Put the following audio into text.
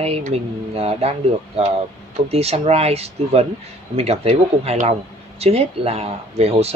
Mình đang được công ty Sunrise tư vấn, mình cảm thấy vô cùng hài lòng. Trước hết là về hồ sơ.